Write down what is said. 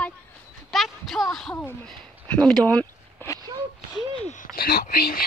Back to our home. No, we don't. So cute. They're not really.